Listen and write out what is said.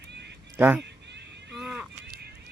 કા? હા.